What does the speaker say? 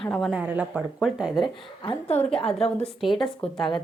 ಹಣವನ್ನು ಯಾರೆಲ್ಲ ಪಡ್ಕೊಳ್ತಾ ಇದ್ದಾರೆ ಅಂಥವ್ರಿಗೆ ಅದರ ಒಂದು ಸ್ಟೇಟಸ್ ಗೊತ್ತಾಗುತ್ತೆ.